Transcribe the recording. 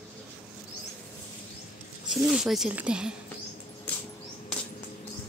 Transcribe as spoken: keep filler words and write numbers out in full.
चलिए ऊपर चलते हैं।